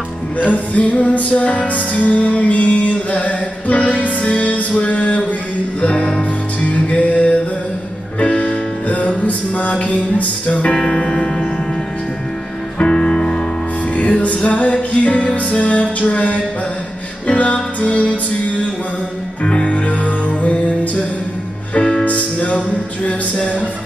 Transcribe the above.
Nothing talks to me like places where we laugh together, those mocking stones. Feels like years have dragged by, locked into one brutal winter. Snow drifts have.